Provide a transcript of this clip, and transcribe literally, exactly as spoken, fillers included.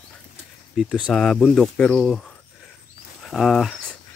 Dito sa bundok, pero ah,